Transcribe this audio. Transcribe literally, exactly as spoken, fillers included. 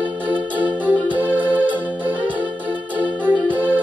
(no speech)